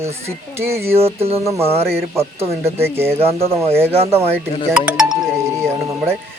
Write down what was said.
City ജീവിതത്തിൽ നിന്ന് മാറി ഒരു 10 മിനിറ്റത്തേക്ക് ഏകാന്തമായിട്ടിരിക്കാൻ പറ്റിയ ഒരു ഏരിയയാണ് നമ്മുടെ.